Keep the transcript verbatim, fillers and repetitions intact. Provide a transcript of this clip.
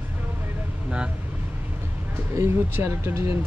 না। এই হচ্ছে আরেকটা ডিজাইন।